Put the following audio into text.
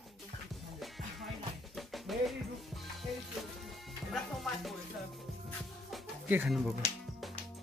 के खानुभएको?